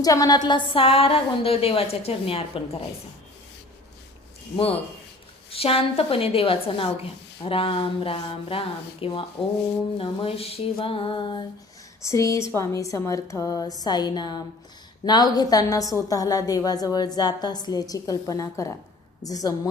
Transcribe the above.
तुमच्या मनातला सारा गोंधळ देवाच्या चरणी अर्पण करायचा. मग शांतपणे देवाचं नाव घ्या. राम राम राम किंवा ओम नम शिवाय, श्री स्वामी समर्थ, साईनाम. नाव घेताना स्वतःला देवाजवळ जात असल्याची कल्पना करा. जसं.